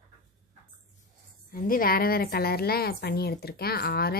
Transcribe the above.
வந்து வேறு வேறு கலரில் பண்ணி எடுத்திருக்கேன்.